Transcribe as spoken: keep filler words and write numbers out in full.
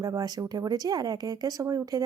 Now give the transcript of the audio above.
আমরা বাসে উঠে পড়েছি আর একে একে সবাই উঠে।